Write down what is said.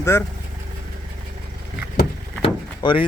Ендер.